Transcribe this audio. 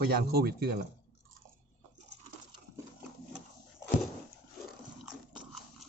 ก็ย้านโควิดคือกันล่ะ